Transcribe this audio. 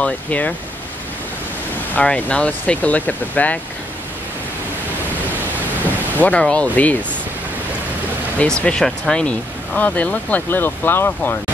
It here. Alright, now let's take a look at the back. What are all these? These fish are tiny. Oh, they look like little flowerhorn.